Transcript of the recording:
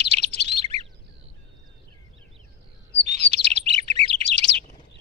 (no speech)